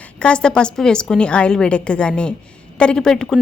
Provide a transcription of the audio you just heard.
కాస్త పసుపు వేసుకుని ఆయిల్ వేడెక్కగానే తరిగి పెట్టుకున్న